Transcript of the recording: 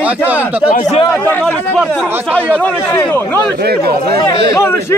אז זה אדמה לכפר תורמוס עיא, לא לשילה, לא לשילה, לא לשילה.